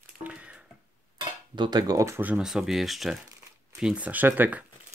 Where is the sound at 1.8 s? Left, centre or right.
Right.